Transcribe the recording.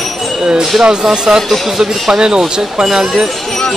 Birazdan saat 9'da bir panel olacak. Panelde